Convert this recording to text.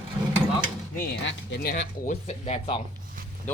ล็อกนี่ฮะเห็นไหมฮะโอ้ยแดดส่อง